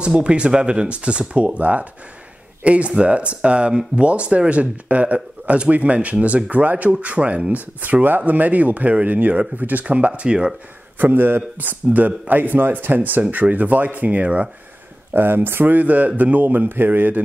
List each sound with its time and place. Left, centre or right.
0.0 s speech: right
7.8 s speech: right; by 10.5 s centre
11.0 s speech: right
15.1 s speech: right
15.7 s speech: right